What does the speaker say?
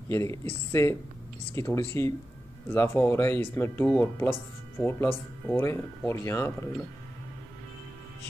ये देखिए, इससे इसकी थोड़ी सी इजाफा हो रहा है, इसमें 2 और प्लस 4 प्लस हो रहे हैं और यहाँ पर है ना।